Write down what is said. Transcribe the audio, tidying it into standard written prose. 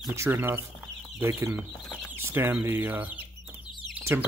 Mature enough, they can stand the temperature.